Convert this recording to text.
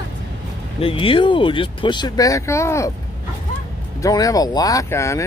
No, you just push it back up. Don't have a lock on it.